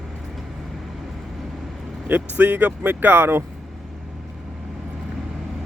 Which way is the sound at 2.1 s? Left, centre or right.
Right.